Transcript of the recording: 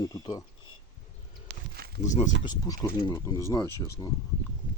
Тут. Не знаю, це якась пушка огнеметна, не знаю, чесно.